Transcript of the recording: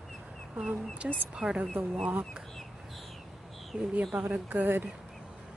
Just part of the walk, maybe about a good